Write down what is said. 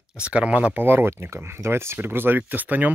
с кармана поворотника. Давайте теперь грузовик тестанем.